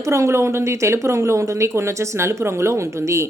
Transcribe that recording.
రంగులో ఉంటుంది, తెలుపు రంగులో ఉంటుంది, కొన్ని వచ్చేసి నలుపు రంగులో ఉంటుంది.